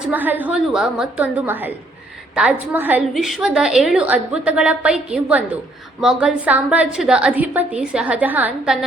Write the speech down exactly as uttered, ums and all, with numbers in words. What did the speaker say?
ಮಹಲ್ ಹೋಲುವ ಮತ್ತೊಂದು ಮಹಲ್. ತಾಜ್ ಮಹಲ್ ವಿಶ್ವದ ಏಳು ಅದ್ಭುತಗಳ ಪೈಕಿ ಒಂದು. ಮೊಘಲ್ ಸಾಮ್ರಾಜ್ಯದ ಅಧಿಪತಿ ಶಹಜಹಾನ್ ತನ್ನ.